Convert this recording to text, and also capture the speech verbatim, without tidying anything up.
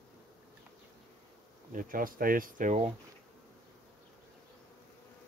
Deci asta este o